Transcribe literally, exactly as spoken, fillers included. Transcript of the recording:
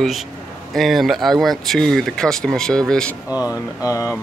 And I went to the customer service on um,